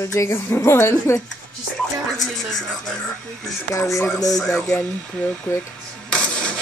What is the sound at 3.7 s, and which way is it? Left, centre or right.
Speech, left.